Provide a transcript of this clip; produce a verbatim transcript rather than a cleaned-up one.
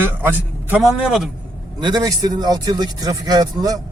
Acı- tam anlayamadım. Ne demek istedin altı yıldaki trafik hayatında?